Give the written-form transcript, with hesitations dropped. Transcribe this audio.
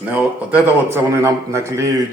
Не от это вот, це вони нам наклеюють.